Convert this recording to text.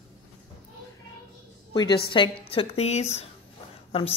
We just took these, let them